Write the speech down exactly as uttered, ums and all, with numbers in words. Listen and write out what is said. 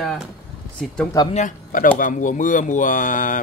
Xịt chống thấm nhá. Bắt đầu vào mùa mưa, mùa.